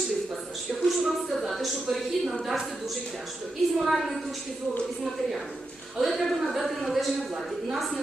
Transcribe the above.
В пасаж. Я хочу вам сказати, що перехід нам дався дуже тяжко і з моральної точки зору, і з матеріальної. Але треба надати належне владі. Нас не